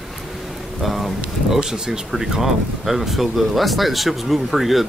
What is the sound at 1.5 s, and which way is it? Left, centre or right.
Speech, centre.